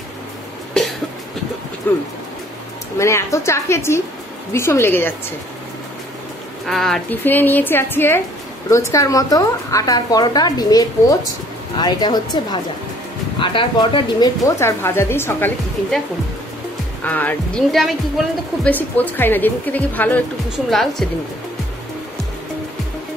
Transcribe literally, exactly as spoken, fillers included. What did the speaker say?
মানে এত চা খেয়েছি বিষম লেগে যাচ্ছে। আর টিফিনে নিয়েছি আজকে রোজকার মতো আটার পরোটা, ডিমের পোচ, আর এটা হচ্ছে ভাজা। আটার পরোটা, ডিমের পোচ আর ভাজা দিয়ে সকালে টিফিনটা করি। আর ডিমটা আমি কি বলেন তো খুব বেশি পোচ খাই না, যেদিনকে দেখি ভালো একটু কুসুম লাল সেদিনকে।